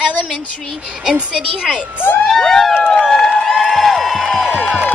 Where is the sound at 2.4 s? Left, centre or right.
Centre.